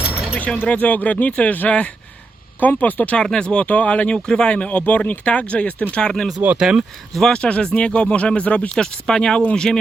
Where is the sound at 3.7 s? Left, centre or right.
Left.